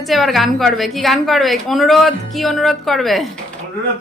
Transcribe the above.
এবার গান করবে, কি গান করবে? অনুরোধ, কি অনুরোধ করবে? অনুরোধ।